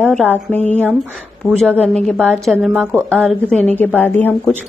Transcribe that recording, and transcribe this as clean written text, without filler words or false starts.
और रात में ही हम पूजा करने के बाद, चंद्रमा को अर्घ देने के बाद ही हम कुछ।